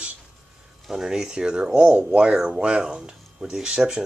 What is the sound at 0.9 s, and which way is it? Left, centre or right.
Speech, centre.